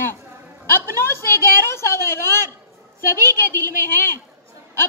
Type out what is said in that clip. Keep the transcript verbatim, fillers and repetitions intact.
अपनों से गैरों सा व्यवहार सभी के दिल में है।